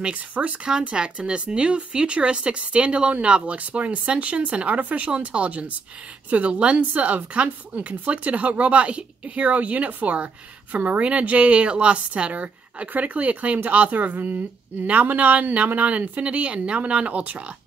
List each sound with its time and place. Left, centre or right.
0.0 s speech: right
0.7 s speech: centre